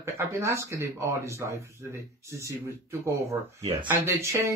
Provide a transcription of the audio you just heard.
I've been asking him all his life since he took over. Yes. And they changed.